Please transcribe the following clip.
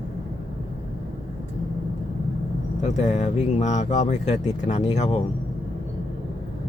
ตั้งแต่วิ่งมาก็ไม่เคยติดขนาดนี้ครับผม